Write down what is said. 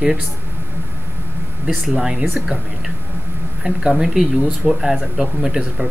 This line is a comment, and comment is used for as a documentation.